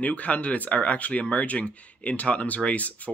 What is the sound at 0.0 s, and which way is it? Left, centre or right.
Speech, left.